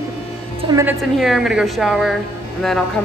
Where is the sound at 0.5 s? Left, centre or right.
Centre.